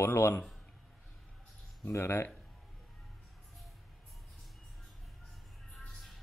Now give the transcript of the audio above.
Luôn. Cũng được đấy.